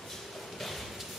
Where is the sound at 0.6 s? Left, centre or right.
Centre.